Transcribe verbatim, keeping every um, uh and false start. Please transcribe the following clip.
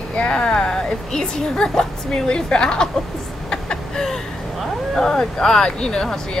Yeah, if Easy ever lets me leave the house. What? Oh God, you know how she